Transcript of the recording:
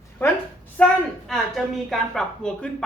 เพราะฉะนั้นสั้นอาจจะมีการปรับตัวขึ้นไป